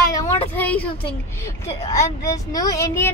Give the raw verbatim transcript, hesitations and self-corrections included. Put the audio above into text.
I want to tell you something. And this new Indian.